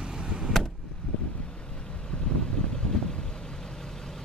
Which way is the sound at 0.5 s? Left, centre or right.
Centre.